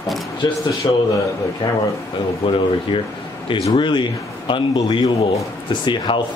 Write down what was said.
Just to show the camera, I'll put it over here, is really unbelievable to see how